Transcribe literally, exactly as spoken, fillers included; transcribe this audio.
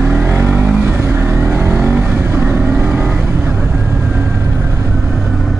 (no speech)